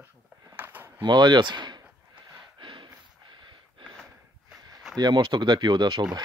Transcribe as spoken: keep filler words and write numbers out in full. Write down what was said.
Молодец. Я, может, только до пива дошел бы.